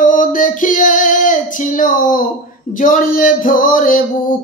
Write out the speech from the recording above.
দেখিয়েছিল জড়িয়ে ধরে বুক।